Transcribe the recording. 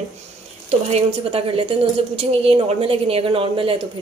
तो भाई उनसे पता कर लेते हैं, तो उनसे पूछेंगे कि ये नॉर्मल है कि नहीं। अगर नॉर्मल है तो फिर।